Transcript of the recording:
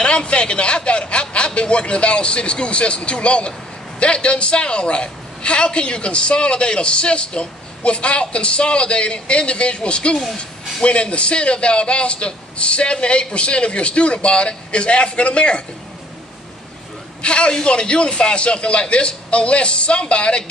And I'm thinking, now I've been working in the Valdosta City school system too long. That doesn't sound right. How can you consolidate a system without consolidating individual schools when in the city of Valdosta, 78% of your student body is African American? How are you going to unify something like this unless somebody